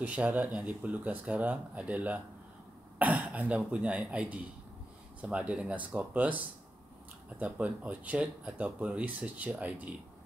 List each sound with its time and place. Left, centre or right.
0.0 s speech: centre